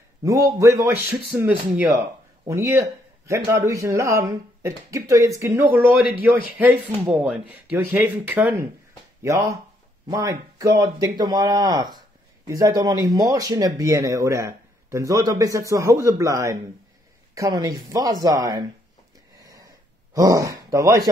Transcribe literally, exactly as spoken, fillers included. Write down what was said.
Nur weil wir euch schützen müssen hier. Und ihr rennt da durch den Laden. Es gibt doch jetzt genug Leute, die euch helfen wollen, die euch helfen können. Ja? Mein Gott, denkt doch mal nach. Ihr seid doch noch nicht morsch in der Birne, oder? Dann sollt ihr besser zu Hause bleiben. Kann doch nicht wahr sein. Oh, da war ich ja.